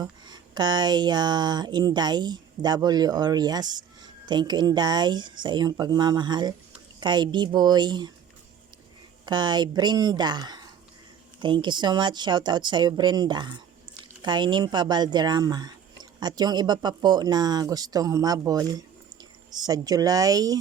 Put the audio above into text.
Kay Inday W. Orias. Thank you, Inday, sa iyong pagmamahal. Kay B-Boy. Kay Brenda. Thank you so much. Shout out sa iyo, Brenda. Kay Nimpa Valderrama. At yung iba pa po na gustong humabol sa July.